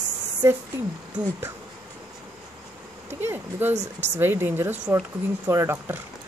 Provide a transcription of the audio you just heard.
Safety boot, ठीक है, because it's very dangerous for cooking for a doctor.